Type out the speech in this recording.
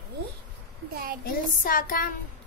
Daddy. Elsa, come.